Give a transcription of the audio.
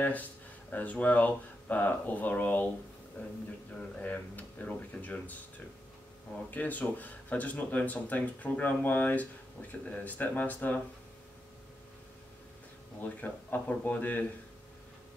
As well, but overall your aerobic endurance too. Okay, so if I just note down some things program wise, look at the Stepmaster, look at upper body.